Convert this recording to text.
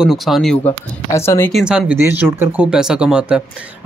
नुकसान ही होगा। ऐसा नहीं कि इंसान विदेश जुड़कर खूब पैसा कमाता है।